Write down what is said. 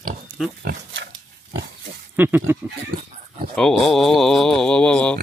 Oh.